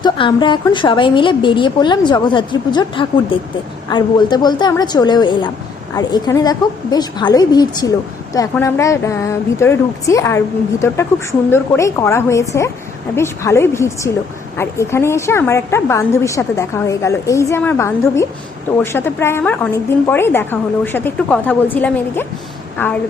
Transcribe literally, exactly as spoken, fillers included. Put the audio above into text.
তো আমরা এখন সবাই মিলে বেরিয়ে পড়লাম জগদ্ধাত্রী পুজোর ঠাকুর দেখতে। আর বলতে বলতে আমরা চলেও এলাম। আর এখানে দেখো বেশ ভালোই ভিড় ছিল। তো এখন আমরা ভিতরে ঢুকছি, আর ভিতরটা খুব সুন্দর করেই করা হয়েছে, আর বেশ ভালোই ভিড় ছিল। আর এখানে এসে আমার একটা বান্ধবীর সাথে দেখা হয়ে গেল। এই যে আমার বান্ধবী, তো ওর সাথে প্রায় আমার অনেক দিন পরেই দেখা হলো। ওর সাথে একটু কথা বলছিলাম এদিকে। আর।